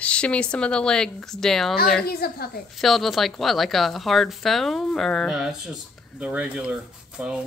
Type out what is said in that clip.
Shimmy some of the legs down. They're Oh, he's a puppet. Filled with like what? Like a hard foam or? No, it's just the regular foam.